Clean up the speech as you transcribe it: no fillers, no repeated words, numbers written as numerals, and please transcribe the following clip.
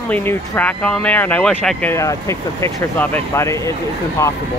New track on there, and I wish I could take some pictures of it, but it's impossible.